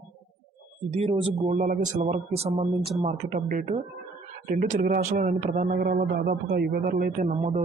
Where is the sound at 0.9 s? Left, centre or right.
Right.